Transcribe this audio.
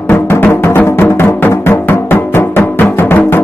(no speech)